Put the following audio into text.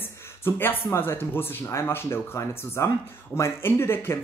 Zum ersten Mal seit dem russischen Einmarsch in der Ukraine zusammen, um ein Ende der Kämpfe.